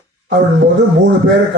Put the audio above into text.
அப்படின்போது 3 பேர்.